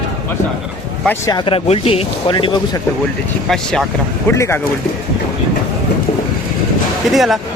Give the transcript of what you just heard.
511. 511 गोल्टी. Quality बघू शकता गोल्टीची. 511. कुठली काका गोल्टी? किती गेला?